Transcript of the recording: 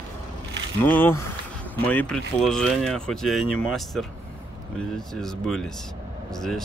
Ну, мои предположения, хоть я и не мастер, видите, сбылись. Здесь.